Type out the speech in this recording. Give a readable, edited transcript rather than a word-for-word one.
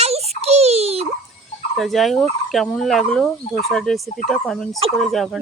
Ice cream. তা যাই হোক, কেমন লাগলো ধোসার রেসিপিটা কমেন্টস করে যাবেন।